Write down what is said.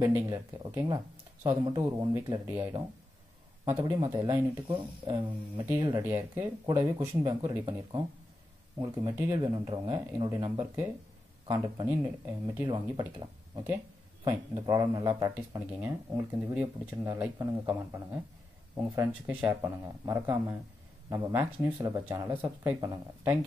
பெண்டிங்கில் இருக்குது. ஓகேங்களா? ஸோ அது மட்டும் ஒரு 1 வீக்கில் ரெடி ஆகிடும். மற்றபடி மற்ற எல்லா யூனிட்டுக்கும் மெட்டீரியல் ரெடியாக இருக்குது. கூடவே கொஷின் பேங்க்கும் ரெடி பண்ணியிருக்கோம். உங்களுக்கு மெட்டீரியல் வேணுன்றவங்க என்னுடைய நம்பருக்கு கான்டாக்ட் பண்ணி மெட்டீரியல் வாங்கி படிக்கலாம். Okay, fine. இந்த ப்ராப்ளம் நல்லா ப்ராக்டிஸ் பண்ணிக்கிங்க. உங்களுக்கு இந்த வீடியோ பிடிச்சிருந்தா லைக் பண்ணுங்கள், கமெண்ட் பண்ணுங்கள், உங்கள் ஃப்ரெண்ட்ஸுக்கு ஷேர் பண்ணுங்கள். மறக்காமல் நம்ம maths new syllabus சேனலை சப்ஸ்கிரைப் பண்ணுங்கள். Thank you.